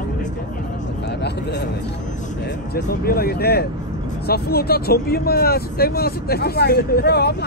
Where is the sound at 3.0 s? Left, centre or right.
Left.